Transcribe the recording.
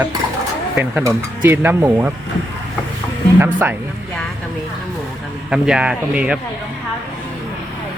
เป็นขนมจีนน้ำหมูครับ น้ำใส น้ำยาก็มีน้ำหมูก็มี น้ำยาก็มีครับ ใส่รองเท้าที่ดี